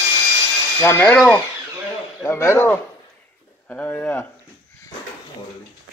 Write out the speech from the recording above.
Ya mero. Ya mero. Hell yeah.